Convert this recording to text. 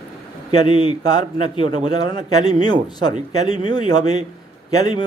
Kelly curve নাকি ওটা বোঝা গেল না, ক্যালিমিউর, সরি ক্যালিমিউরই হবে। ক্যালিমিউর।